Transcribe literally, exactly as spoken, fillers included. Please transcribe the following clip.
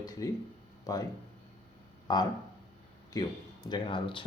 Three pi r cube, যেখানে আর হচ্ছে।